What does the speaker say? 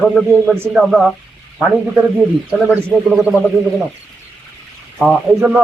এখন যদি এই মেডিসিনটা আমরা পানির ভিতরে দিয়ে দিই, তাহলে মেডিসিনের গুণগত মানটা কমে যাবে না। এই জন্য।